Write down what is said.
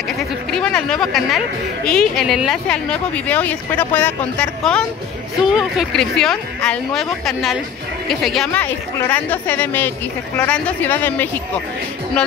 Que se suscriban al nuevo canal y el enlace al nuevo video, y espero pueda contar con su suscripción al nuevo canal que se llama Explorando CDMX, Explorando Ciudad de México. Nos